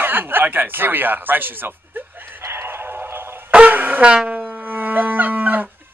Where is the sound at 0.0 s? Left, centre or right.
Right.